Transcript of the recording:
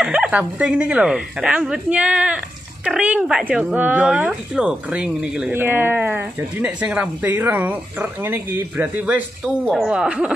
Rambutnya ini iki lho. Rambutnya kering, Pak Joko. Yo iki lho kering ini iki lho. Iya. Jadi nek sing rambutnya ireng ngene iki berarti wis tuwa. Tuwa.